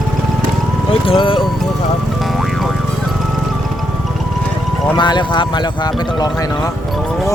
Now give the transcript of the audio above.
เฮ้ยเธอโอ้โทษครับ อ๋อมาแล้วครับมาแล้วครับ ไม่ต้องร้องไห้เนาะโอ้